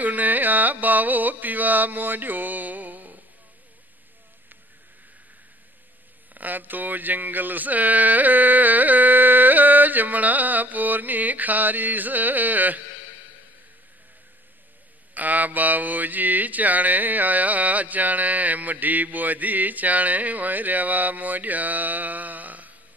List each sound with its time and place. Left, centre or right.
0.0 s carnatic music: right
6.3 s speech: right
15.1 s mantra: right